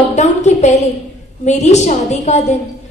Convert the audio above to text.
Lockdown के पहले मेरी शादी का दिन।